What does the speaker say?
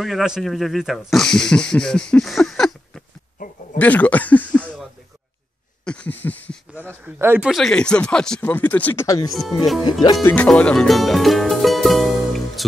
Drugi raz się nie będzie witał. Głupi jest. Bierz go. Ej, poczekaj, zobaczę, bo mnie to ciekawi w sumie, jak ten kałana wygląda.